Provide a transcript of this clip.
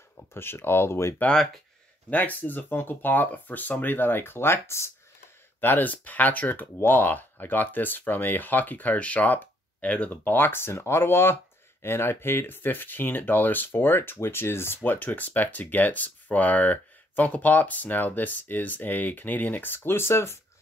I'll push it all the way back. Next is a Funko Pop for somebody that I collect. That is Patrick Roy. I got this from a hockey card shop out of the box in Ottawa, and I paid $15 for it, which is what to expect to get for our Funko Pops. Now, this is a Canadian exclusive.